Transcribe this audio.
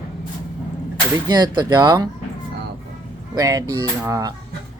Original to, Chong? Opo. Pwede nga.